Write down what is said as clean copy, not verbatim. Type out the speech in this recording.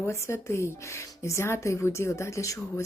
Святий, взятий в уділ, да, для чого?